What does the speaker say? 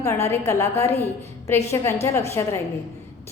करणारे कलाकारही प्रेक्षकांच्या लक्षात राहिले.